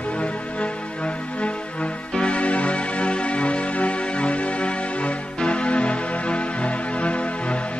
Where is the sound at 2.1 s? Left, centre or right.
Left.